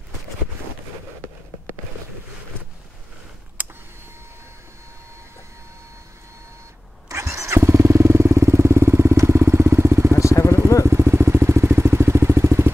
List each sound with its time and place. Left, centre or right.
3.6 s vehicle: right
7.1 s vehicle: right
10.1 s vehicle: left
10.9 s vehicle: right